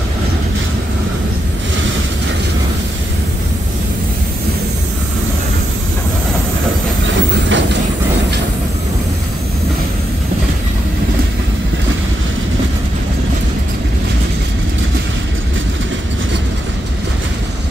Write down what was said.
(no speech)